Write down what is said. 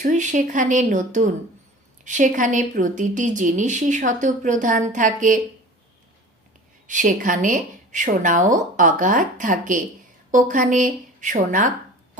সেখানে নতুন। সেখানে প্রতিটি জিনিসই শতপ্রধান থাকে। সেখানে সোনাও অগাধ থাকে। ওখানে সোনা।